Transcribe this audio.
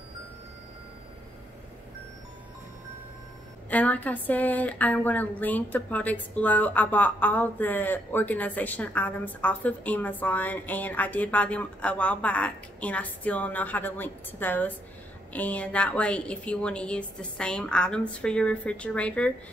And like I said, I'm going to link the products below. I bought all the organization items off of Amazon, and I did buy them a while back, and I still know how to link to those. And that way, if you want to use the same items for your refrigerator,